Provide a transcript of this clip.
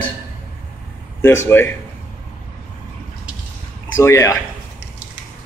This way. So yeah.